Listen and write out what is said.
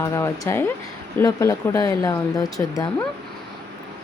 బాగా వచ్చాయి. లోపల కూడా ఎలా ఉందో చూద్దాము.